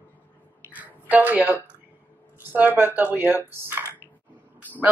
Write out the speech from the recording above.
Double yolk. So they're both double yolks.